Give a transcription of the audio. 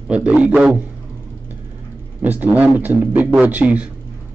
But there you go. Mr. Lamberton, the big boy chief.